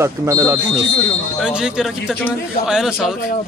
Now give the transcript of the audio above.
Hakkında neler düşünüyorsun? Öncelikle rakip takımın ayağına sağlık.